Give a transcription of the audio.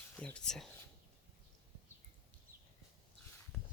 Як це?